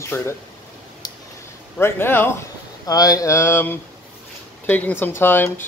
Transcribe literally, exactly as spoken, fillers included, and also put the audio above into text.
It. Right now, I am taking some time.